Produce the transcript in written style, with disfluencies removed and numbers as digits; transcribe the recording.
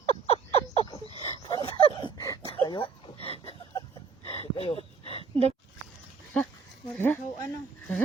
Tayo. Tayo. Ikaw ano?